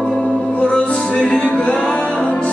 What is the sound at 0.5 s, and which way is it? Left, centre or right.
Music, left.